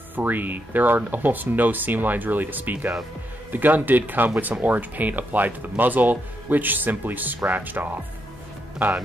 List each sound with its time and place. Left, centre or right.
0.1 s speech: right